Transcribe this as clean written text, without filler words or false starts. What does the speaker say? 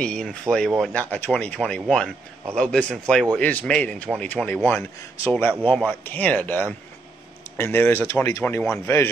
Inflatable, not a 2021. Although this inflatable is made in 2021, sold at Walmart Canada, and there is a 2021 version.